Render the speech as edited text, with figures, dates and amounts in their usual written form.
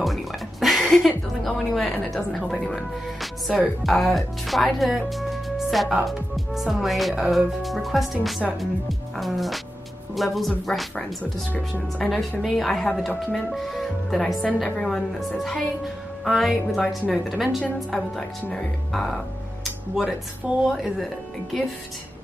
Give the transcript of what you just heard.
Anywhere. It doesn't go anywhere and it doesn't help anyone. So try to set up some way of requesting certain levels of reference or descriptions. I know for me, I have a document that I send everyone that says, hey, I would like to know the dimensions, I would like to know what it's for, is it a gift?